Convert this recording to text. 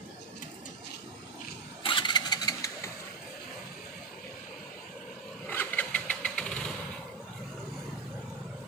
(no speech)